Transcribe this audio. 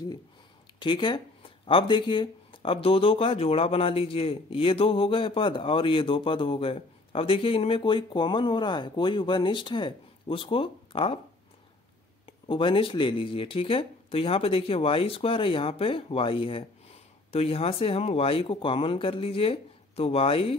ठीक है, अब देखिए, अब दो दो का जोड़ा बना लीजिए, ये दो हो गए पद और ये दो पद हो गए। अब देखिए इनमें कोई कॉमन हो रहा है, कोई उभयनिष्ठ है, उसको आप उभयनिष्ठ ले लीजिए। ठीक है, तो यहाँ पे देखिए वाई स्क्वायर है, यहाँ पे वाई है, तो यहाँ से हम वाई को कॉमन कर लीजिए, तो वाई।